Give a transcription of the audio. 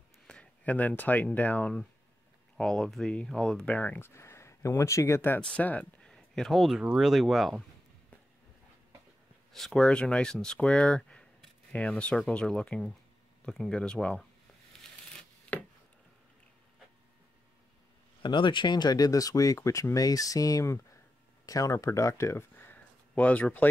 And then tighten down all of the bearings. And once you get that set, it holds really well. Squares are nice and square, and the circles are looking good as well. Another change I did this week, which may seem counterproductive, was replacing